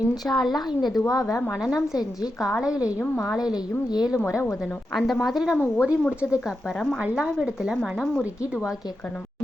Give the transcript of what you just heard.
இன்ஷா அல்லாஹ் இந்த துவாவை மனனம் செஞ்சு காலையிலையும் மாலையிலையும் 7 முறை ஓதணும். அந்த மாதிரி நம்ம ஓதி முடிச்சதுக்கு அப்புறம் அல்லாஹ்விடத்துல மனம் முருகி துவா கேட்கணும்.